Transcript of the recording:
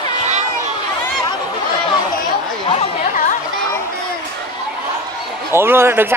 Ủa đừng.